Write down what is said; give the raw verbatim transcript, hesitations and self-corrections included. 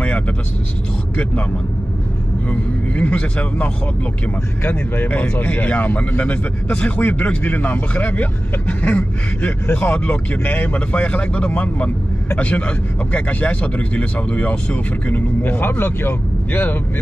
Maar ja, dat was dat is toch kutnaam, man. Wie noemt zichzelf nou Goudlokje, man? Kan niet bij je man zoals jij. Ja, man, dan is dat, dat is geen goede drugsdealernaam, begrijp je? Ja, Goudlokje, nee, man, dan val je gelijk door de mand, man. Als je, als, kijk, als jij zou drugsdealen, zouden we jou zilver kunnen noemen. Ja, goudlokje ook. Ja.